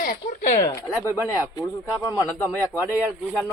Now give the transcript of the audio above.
કોણ કે? અલે ભાઈ બને કુળ સુખા, પણ મને તમે એક વાડે યાર, તું શાનનો.